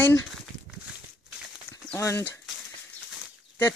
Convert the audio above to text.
Und der